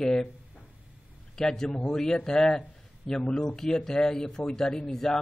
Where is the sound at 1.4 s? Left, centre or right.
Centre.